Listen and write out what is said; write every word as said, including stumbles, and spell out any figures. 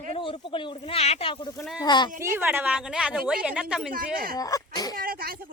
உறுப்பு கொழி கொடுக்கணும், ஆட்டா கொடுக்கணும், டீ வடை வாங்கணும். அதை போய் என்னத்த மிஞ்சு. அதனால காசு.